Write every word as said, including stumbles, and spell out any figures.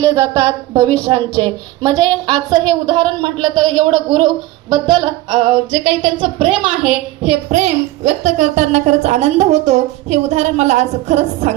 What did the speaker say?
जातात भविष्यांचे. म्हणजे आजचं हे उदाहरण म्हटलं तर एवढं गुरुबद्दल अ, जे काही त्यांचं प्रेम आहे, हे प्रेम व्यक्त करताना खरंच आनंद होतो. हे उदाहरण मला आज खरंच सांग.